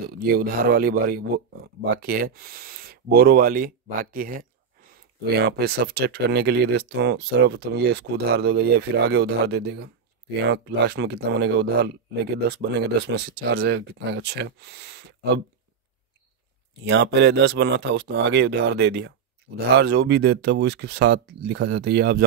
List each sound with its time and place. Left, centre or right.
0.2 s speech: right
16.8 s speech: right